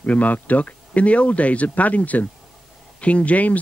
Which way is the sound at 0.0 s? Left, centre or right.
Left.